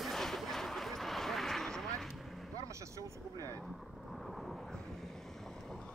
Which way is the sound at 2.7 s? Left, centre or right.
Right.